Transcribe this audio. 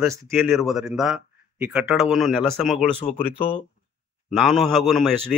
ಸ್ಥಿತಿಯಲ್ಲಿರುವುದರಿಂದ ಈ ಕಟ್ಟಡವನ್ನು ನೆಲಸಮಗೊಳಿಸುವ ಕುರಿತು ನಾನು ಹಾಗೂ ನಮ್ಮ SD.